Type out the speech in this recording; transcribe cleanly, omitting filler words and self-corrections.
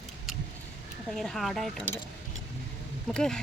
ഭയങ്കര ഹാർഡായിട്ടുണ്ട്. നമുക്ക്.